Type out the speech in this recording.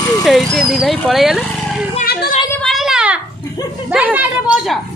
ଏଇଠି ଦି ଭାଇ ପଳେଇଗଲେ।